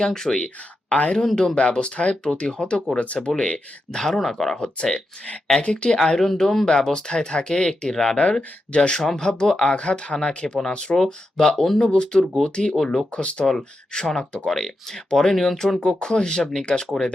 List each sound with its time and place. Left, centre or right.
0.0 s speech: centre; by 3.6 s left
3.9 s speech: centre
4.5 s speech: left
6.2 s speech: centre
6.7 s speech: centre
11.8 s speech: left
12.7 s speech: centre
13.1 s speech: left
13.4 s speech: centre